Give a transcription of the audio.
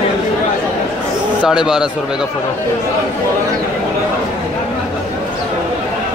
1250 रुपये का फ़रोख्त।